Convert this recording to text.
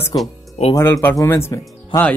को overall performance में। हाँ।